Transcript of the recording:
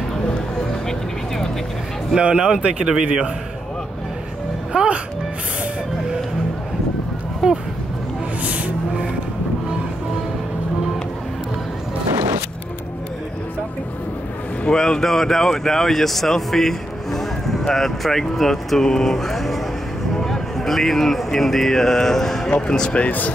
Making a video or taking a picture? No, now I'm taking the video. Huh? Something? Well, no, now just selfie, trying not to lean in the open space.